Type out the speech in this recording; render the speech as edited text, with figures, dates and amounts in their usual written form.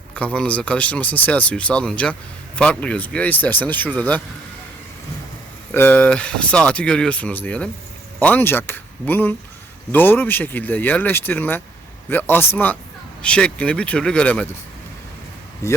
Kafanızı karıştırmasın, Celsius alınca farklı gözüküyor. İsterseniz şurada da saati görüyorsunuz diyelim. Ancak bunun doğru bir şekilde yerleştirme ve asma şeklini bir türlü göremedim.